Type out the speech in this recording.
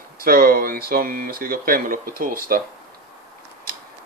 Tvååring som ska gå premielopp på torsdag.